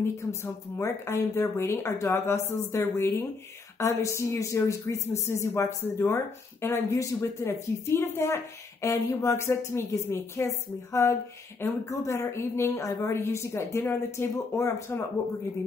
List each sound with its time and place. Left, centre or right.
0.0 s speech: left